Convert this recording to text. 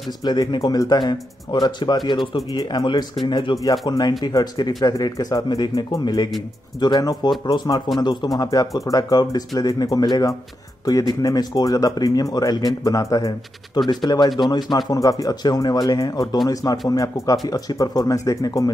Display देखने को मिलता है। और अच्छी बात यह दोस्तों कि ये एमोलेड स्क्रीन है जो कि आपको 90 हर्ट्ज के रिफ्रेश रेट के साथ में देखने को मिलेगी। जो Reno 4 Pro smartphone है दोस्तों, वहाँ पे आपको थोड़ा कर्व डिस्प्ले देखने को मिलेगा, तो ये दिखने में इसको और ज़्यादा प्रीमियम और एलिगेंट बनाता है। तो डिस्प्ले वाइज दोनों स्मार्टफोन काफ़ी अच्छे होने वाले हैं और दोनों स्मार्टफोन में आपको काफ़ी अच्छी परफॉर्मेंस देखने को।